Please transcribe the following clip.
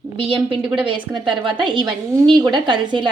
బియ్యం పిండి కూడా వేసుకున్న తర్వాత ఇవన్నీ కూడా కలిసేలా.